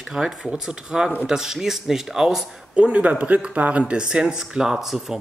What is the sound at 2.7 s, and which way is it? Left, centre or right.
Speech, right.